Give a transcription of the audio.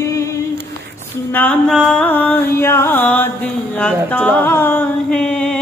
सुनाना याद आता है।